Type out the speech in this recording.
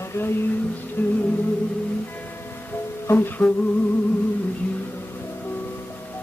Like I used to. I'm through with you.